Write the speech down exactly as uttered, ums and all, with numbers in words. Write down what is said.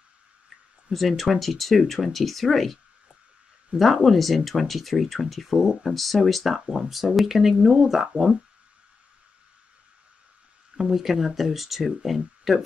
Was in twenty-two twenty-three. That one is in twenty-three twenty-four, and so is that one. So we can ignore that one and we can add those two in. Don't